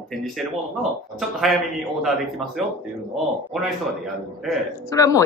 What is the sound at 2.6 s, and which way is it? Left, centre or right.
Speech, centre.